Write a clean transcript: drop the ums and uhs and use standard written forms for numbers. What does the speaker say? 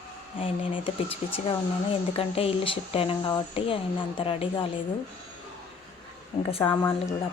And నేనైతే పిచ్చి పిచ్చిగా ఉన్నాను, ఎందుకంటే ఇల్లు షిఫ్ట్ అయినాం కాబట్టి అండ్ అంత రెడీ కాలేదు. ఇంకా సామాన్లు కూడా.